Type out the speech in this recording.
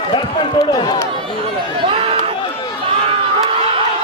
Batsman Tudu.